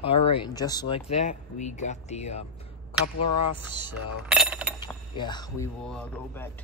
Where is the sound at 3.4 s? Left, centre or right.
Left.